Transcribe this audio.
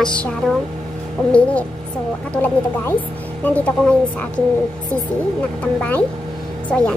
Masyadong uminit. So, katulad nito guys, nandito ko ngayon sa aking sisi, nakatambay. So, ayan.